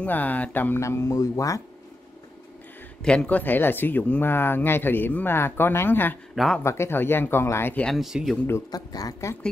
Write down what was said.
450W. Thì anh có thể là sử dụng ngay thời điểm có nắng ha. Đó, và cái thời gian còn lại thì anh sử dụng được tất cả các thiết.